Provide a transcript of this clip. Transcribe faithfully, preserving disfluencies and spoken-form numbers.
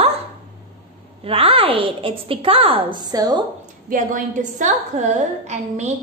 Right, it's the cow. So we are going to circle and make